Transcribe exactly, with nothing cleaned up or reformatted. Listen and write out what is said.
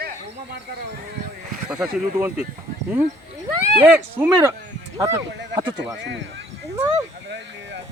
ಹೊಸ ಸೀರೆ ಉಟ್ಕೊಂತಿ. ಹ್ಞೂ, ಏ ಸುಮ್ಮೀರ, ಹತ್ತತ್ತು ಹತ್ತತ್ತು ಬಾ ಸುಮ್ಮೀರ.